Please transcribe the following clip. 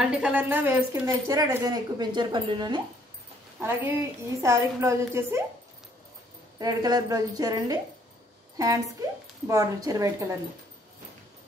Multi కలర్లో waves కింద ఇచ్చారు. ఆ డిజైన్ ఎక్కువ పెంచారు పళ్ళులోని. అలాగే ఈ శారీకి బ్లౌజ్ వచ్చేసి red colour blouse ఇచ్చారండి. హ్యాండ్స్కి బార్డర్ ఇచ్చారు వైట్ కలర్లో.